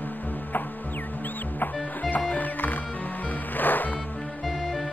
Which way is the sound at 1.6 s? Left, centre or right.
Left.